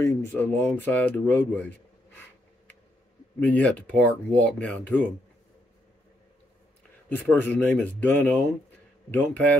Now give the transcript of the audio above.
Alongside the roadways. I mean, you have to park and walk down to them. This person's name is Dunone. Don't pass.